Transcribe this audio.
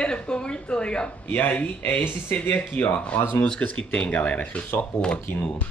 Ficou muito legal. E aí é esse CD aqui, ó. Ó as músicas que tem, galera. Deixa eu só pôr aqui no...